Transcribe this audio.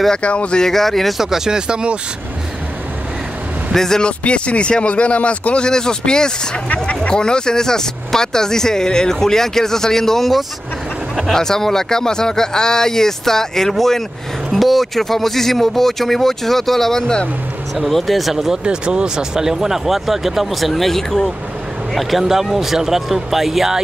Acabamos de llegar y en esta ocasión estamos desde los pies, iniciamos. Vean nada más, ¿conocen esos pies? ¿Conocen esas patas? Dice el Julián que le están saliendo hongos. Alzamos la cámara, alzamos la cámara. Ahí está el buen Bocho, el famosísimo Bocho, mi Bocho, saluda a toda la banda. Saludotes, saludotes todos hasta León, Guanajuato. Aquí estamos en México. Aquí andamos y al rato para allá.